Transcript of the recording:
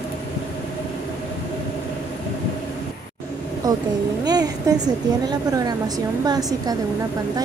Ok, en este se tiene la programación básica de una pantalla.